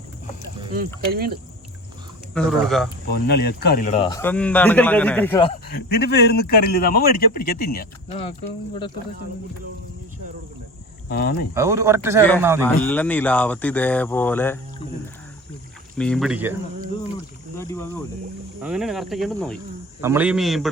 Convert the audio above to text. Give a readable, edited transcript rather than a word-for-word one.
കരിമീണ്ട്. പൊന്നളിയൊക്കെ അറിയില്ലടാ. എന്താണ് നിങ്ങളങ്ങനെ? ഇതിന്റെ പേര് നിക്കറിയില്ല. നമ്മ മേടിക്കാ, പിടിക്കാ, തിന്നാ. ആന്നേ. അത് ഒരു ഒറ്റ ഷെയർ തന്നാ മതി. നല്ല നിലാവത്ത് ഇതേപോലെ മീൻ പിടിക്കുക. അങ്ങനെ കറക്റ്റ് നോയി. നമ്മൾ ഈ മീൻ.